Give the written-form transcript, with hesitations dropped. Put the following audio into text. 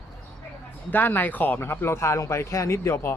ด้านในขอบนะครับ เราทาลงไปแค่นิดเดียวพอ